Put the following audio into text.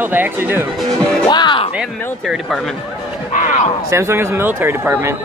No, they actually do. Wow! They have a military department. Wow! Samsung has a military department.